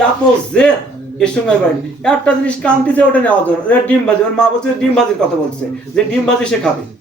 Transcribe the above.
এত জেদ এর সঙ্গে পারেনি। একটা জিনিস কান্দিছে ওটা নেওয়া দরকার, ডিম ভাজি, ওর মা বলছে ডিম ভাজির কথা বলছে যে ডিম ভাজি সে খাবে।